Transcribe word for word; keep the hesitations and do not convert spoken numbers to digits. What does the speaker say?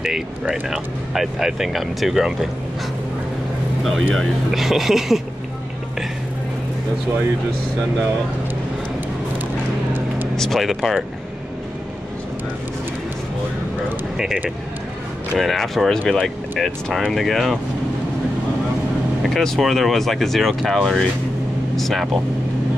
Date right now. I, I think I'm too grumpy. No, yeah, you should. That's why you just send out. Just play the part. And then afterwards be like, it's time to go. I could have swore there was like a zero calorie Snapple.